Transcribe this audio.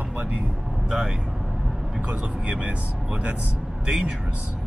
Somebody die because of EMS, or that's dangerous.